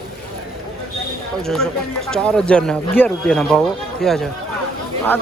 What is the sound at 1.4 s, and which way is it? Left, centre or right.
Speech, centre.